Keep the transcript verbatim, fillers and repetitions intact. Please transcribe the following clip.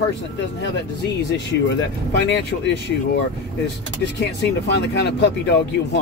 Person that doesn't have that disease issue or that financial issue or is just can't seem to find the kind of puppy dog you want.